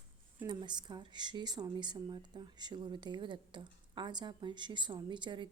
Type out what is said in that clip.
नमस्कार, श्री स्वामी समर्थ, श्री गुरुदेव दत्त. आज आपण श्री स्वामी चरित्र.